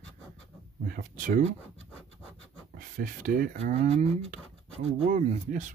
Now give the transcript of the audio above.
We have 2, 50 and a 1. Yes,